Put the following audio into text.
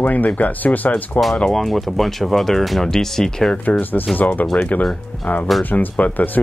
Wing, they've got Suicide Squad along with a bunch of other, you know, DC characters. This is all the regular versions, but the